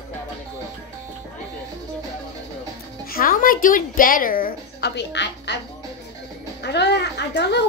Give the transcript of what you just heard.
How am I doing better? I don't know.